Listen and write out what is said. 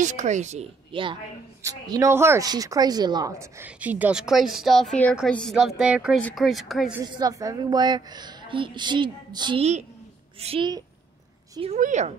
She's crazy, yeah. You know her, she's crazy a lot. She does crazy stuff here, crazy stuff there, crazy, crazy, crazy stuff everywhere. She's weird.